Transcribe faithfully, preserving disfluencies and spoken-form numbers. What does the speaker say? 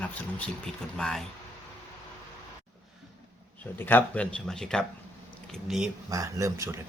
นับสนุนสิ่งผิดกฎหมาย สวัสดีครับเพื่อนสมาชิกครับ คลิปนี้มาเริ่มสุดเลย